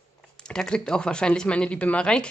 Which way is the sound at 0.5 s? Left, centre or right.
Centre.